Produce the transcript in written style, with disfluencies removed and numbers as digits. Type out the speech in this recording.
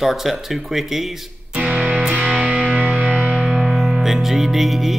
Starts out two quick E's, then G, D, E.